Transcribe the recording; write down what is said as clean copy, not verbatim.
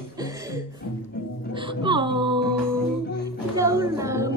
Oh,